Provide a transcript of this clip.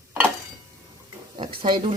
এক সাইড।